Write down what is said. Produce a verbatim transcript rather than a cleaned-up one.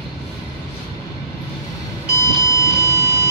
(no speech)